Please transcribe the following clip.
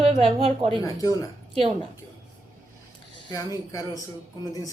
ব্যবহার করেনি? না, কেউ না। কেউ না। কেউ না। আমি কারো কোনোদিন।